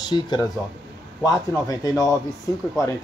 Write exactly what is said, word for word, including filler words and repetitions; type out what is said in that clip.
Xícaras, ó, quatro e noventa e nove, cinco e quarenta.